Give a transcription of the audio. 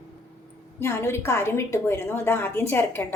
ഞാനൊരു കാര്യം വിട്ടുപോയിരുന്നു, അത് ആദ്യം ചേർക്കേണ്ട.